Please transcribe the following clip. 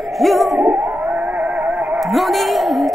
You. No need.